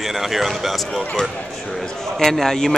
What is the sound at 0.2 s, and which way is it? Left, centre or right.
Speech, centre.